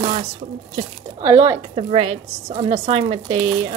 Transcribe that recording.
Nice. Just, I like the reds. I'm the same with the